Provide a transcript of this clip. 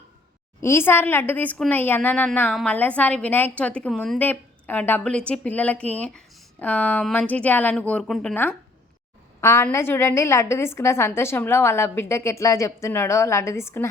ఈసారి లడ్డు తీసుకున్న ఈ అన్ననన్న మళ్ళీసారి వినాయక చవితికి ముందే డబ్బులు ఇచ్చి పిల్లలకి మంచి చేయాలని కోరుకుంటున్నా. ఆ అన్న చూడండి, లడ్డు తీసుకున్న సంతోషంలో వాళ్ళ బిడ్డకి ఎట్లా చెప్తున్నాడో లడ్డు తీసుకున్న.